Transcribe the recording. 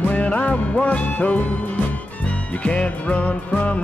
When I was told you can't run from.